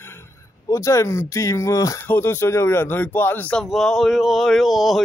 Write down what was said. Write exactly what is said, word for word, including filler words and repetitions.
我真係唔掂啊！我都想有人去關心啊，愛愛愛。